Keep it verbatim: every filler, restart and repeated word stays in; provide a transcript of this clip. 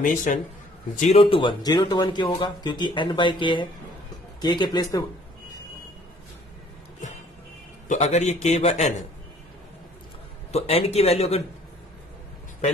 Summation zero to one, zero to one क्यों होगा? क्योंकि एन बाई के है, के के प्लेस पे, तो अगर ये के बाय एन है तो एन की वैल्यू अगर।